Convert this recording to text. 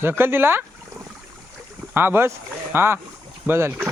ढकल तिला. हा बस, हा बस झाली.